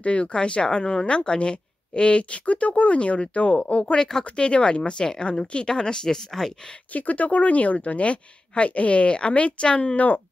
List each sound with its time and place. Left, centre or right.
0.0 s speech: left; by 6.5 s centre
6.9 s speech: left